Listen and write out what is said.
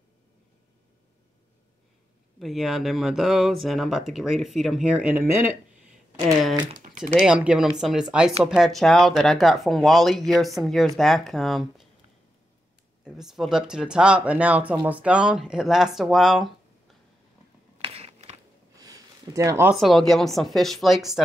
But yeah, them are those, and I'm about to get ready to feed them here in a minute. And today I'm giving them some of this Isopad chow that I got from Wally some years back. It was filled up to the top, and now it's almost gone. It lasts a while. Then I'm also gonna give them some fish flakes that